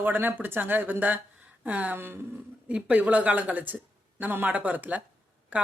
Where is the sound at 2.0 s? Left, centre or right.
Right.